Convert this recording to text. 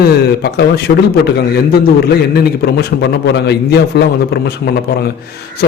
பக்காவாக ஷெடியூல் போட்டிருக்காங்க. எந்தெந்த ஊரில் என்னென்னைக்கு ப்ரொமோஷன் பண்ண போகிறாங்க, இந்தியா ஃபுல்லாக வந்து ப்ரொமோஷன் பண்ண போகிறாங்க. ஸோ.